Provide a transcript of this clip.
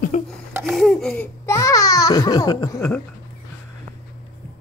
Stop!